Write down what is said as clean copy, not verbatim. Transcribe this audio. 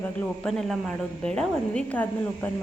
ಇವಾಗಲೂ ಓಪನ್ ಎಲ್ಲ ಮಾಡೋದು ಬೇಡ, ಒಂದು ವೀಕ್ ಆದಮೇಲೆ ಓಪನ್.